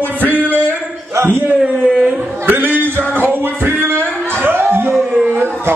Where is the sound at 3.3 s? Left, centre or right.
Right.